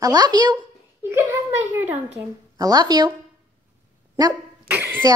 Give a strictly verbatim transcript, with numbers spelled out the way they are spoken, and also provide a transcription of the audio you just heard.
I love you. You can have my hair, Duncan. I love you. Nope. See,